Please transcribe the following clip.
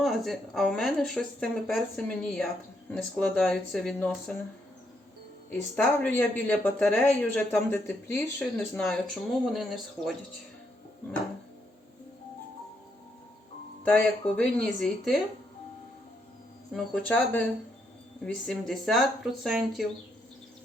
А у мене щось з цими перцями ніяк не складаються відносини. І ставлю я біля батареї вже там, де тепліше, не знаю, чому вони не сходять у мене. Та як повинні зійти, ну хоча б 80%.